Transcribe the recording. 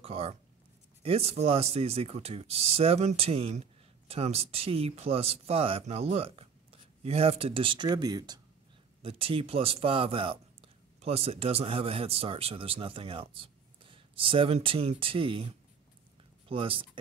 Car. Its velocity is equal to 17 times t plus 5. Now look, you have to distribute the t plus 5 out. Plus it doesn't have a head start, so there's nothing else. 17t plus